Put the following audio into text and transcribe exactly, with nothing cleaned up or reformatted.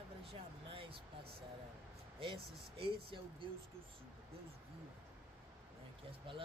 Jamais passarão. Esse, esse é o Deus que eu sirvo, Deus vivo, né? Que as palavras